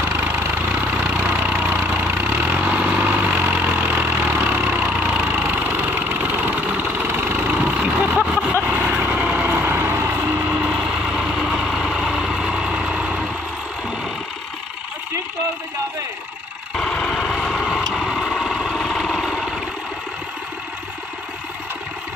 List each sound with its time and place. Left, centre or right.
0.0 s vehicle: right
4.5 s engine: right
7.3 s vehicle: centre
8.6 s vehicle: right
10.4 s vehicle: centre
16.7 s vehicle: centre